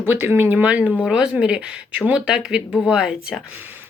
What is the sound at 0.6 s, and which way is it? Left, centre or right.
Speech, right.